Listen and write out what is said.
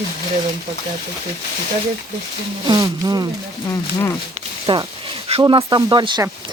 Гривень пакетики всі, так як в прошлому році. Ціни не Так, що у нас там далі?